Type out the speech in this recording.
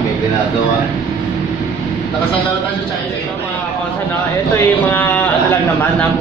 May ginagawa. Nakasandala tayo sa China. Mga kosa, no? Ito yung mga ano lang naman, na.